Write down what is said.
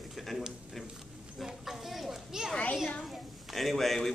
Anyone? Anyone? Yeah, I know. Anyway, we